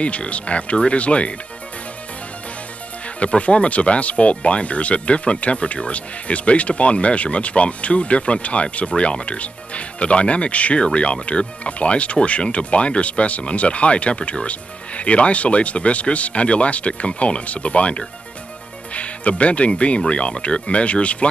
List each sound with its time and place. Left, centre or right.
0.0 s speech: left
3.2 s speech: left